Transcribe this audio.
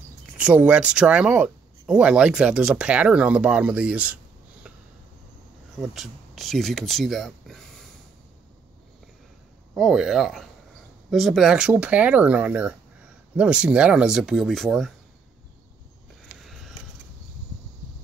So let's try them out. Oh, I like that. There's a pattern on the bottom of these. Let's see if you can see that. Oh, yeah. There's an actual pattern on there. I've never seen that on a zip wheel before.